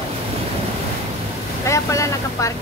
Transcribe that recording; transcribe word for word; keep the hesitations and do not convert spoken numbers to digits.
Kaya pala nakapark.